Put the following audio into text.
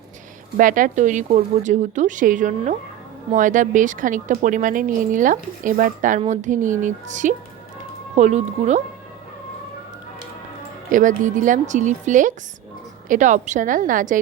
Batter তৈরি করব যেহেতু, সেই জন্য ময়দা বেশ খানিকটা পরিমাণে নিয়ে নিলাম। এবার তার মধ্যে নিয়ে নিচ্ছি হলুদ গুঁড়ো, এবার দিয়ে দিলাম চিলি ফ্লেক্স, এটা অপশানাল, না চাইলে।